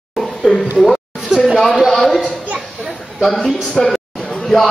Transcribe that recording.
empor, 15 Jahre alt. Dann links daneben hier.